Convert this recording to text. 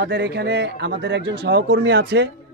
আমাদের এখানে আমাদের একজন সহকর্মী আছে।